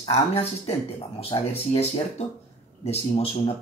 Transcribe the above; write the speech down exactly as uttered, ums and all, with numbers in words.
A, mi asistente, vamos a ver si es cierto. Decimos una.